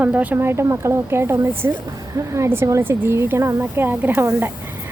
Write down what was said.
സന്തോഷമായിട്ടും മക്കളുമൊക്കെ ആയിട്ട് ഒന്നിച്ച് അടിച്ചു പൊളിച്ച് ജീവിക്കണം എന്നൊക്കെ ആഗ്രഹമുണ്ട്.